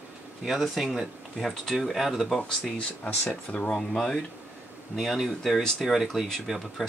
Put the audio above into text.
The other thing that we have to do, out of the box, these are set for the wrong mode, and there is theoretically you should be able to press